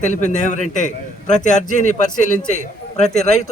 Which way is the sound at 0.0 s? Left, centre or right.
Left.